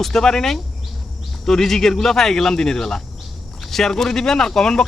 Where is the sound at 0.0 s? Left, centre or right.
Centre.